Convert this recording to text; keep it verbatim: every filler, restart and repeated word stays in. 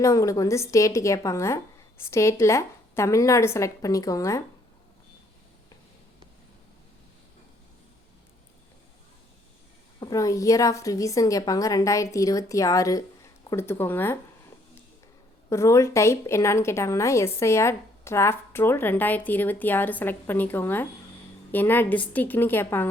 உங்களுக்கு வந்து ஸ்டேட்டு கேட்பாங்க. ஸ்டேட்டில் தமிழ்நாடு செலக்ட் பண்ணிக்கோங்க. அப்புறம் year of revision கேட்பாங்க, ரெண்டாயிரத்தி இருபத்தி ஆறு கொடுத்துக்கோங்க. ரோல் டைப் என்னான்னு கேட்டாங்கன்னா SIR draft role ரெண்டாயிரத்தி இருபத்தி ஆறு செலக்ட் பண்ணிக்கோங்க. என்ன டிஸ்ட்ரிக்னு கேட்பாங்க.